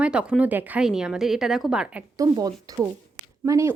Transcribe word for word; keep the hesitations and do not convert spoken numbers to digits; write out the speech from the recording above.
তখনও দেখায়নি আমাদের। এটা দেখো একদম বদ্ধ, মানে।